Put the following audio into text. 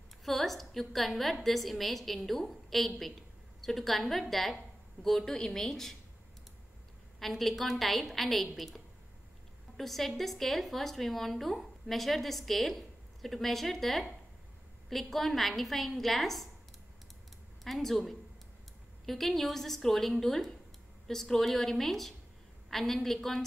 First, you convert this image into 8-bit. So to convert that, go to image and click on type and 8-bit. To set the scale, first we want to measure the scale. So to measure that, click on magnifying glass and zoom in. You can use the scrolling tool to scroll your image and then click on